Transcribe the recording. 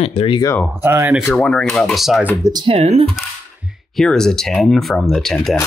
There you go. And if you're wondering about the size of the tin, here is a tin from the 10th